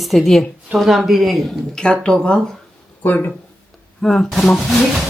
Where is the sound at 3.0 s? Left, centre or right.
Left.